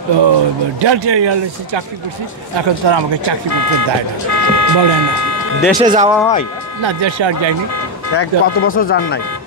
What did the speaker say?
Delta এয়ারলাইন্সে চাকরি করছি, এখন তারা আমাকে চাকরি করতে দেয় না, বলে না। দেশে যাওয়া হয়? না, দেশে আর যায়নি। কত বছর যান নাই?